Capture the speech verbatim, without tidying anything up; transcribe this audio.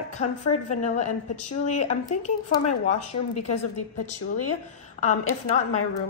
Comfort, vanilla, and patchouli. I'm thinking for my washroom because of the patchouli. Um, if not in my room.